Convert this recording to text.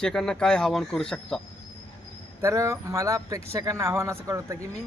प्रेक्षकांना काय आवाहन करू शकता? तर मला प्रेक्षकांना आव्हान असं करत होतं की मी.